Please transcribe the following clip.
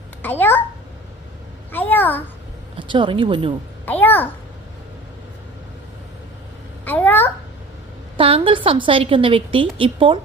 അയ്യോ അയ്യോ. അച്ഛൻ ഉറങ്ങി പൊന്നു. അയ്യോ അയ്യോ. താങ്കൾ സംസാരിക്കുന്ന വ്യക്തി ഇപ്പോൾ.